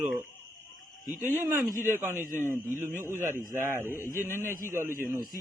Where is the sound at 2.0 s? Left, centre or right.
Right.